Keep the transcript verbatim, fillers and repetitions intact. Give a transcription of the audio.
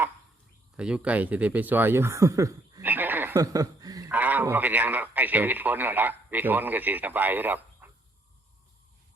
ถ้าอยู่ใกล้จะได้ไปซอยอยู่ อ้าวก็เป็นหยังดอกไอ้ชีวิตพ้นแล้วล่ะวิตพ้นก็สิสบายอยู่ดอก